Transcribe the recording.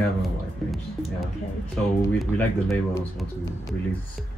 Have a wide range, yeah. Okay. So we like the label also to release.